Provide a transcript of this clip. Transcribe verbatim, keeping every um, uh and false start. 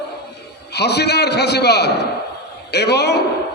হাসিনার ফ্যাসিবাদ এবং।